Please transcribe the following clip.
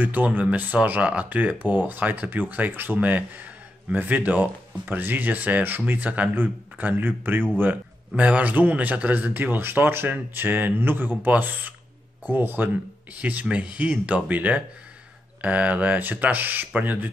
Tonëve mesazha aty, po thajtë pju kthej kështu me video përgjigje, se shumica kanë lyp për juve. Me vazhdu në qatë Resident Evil 7 që nuk e kum pas kohën hiq me hin të bile, edhe që tash për një dy.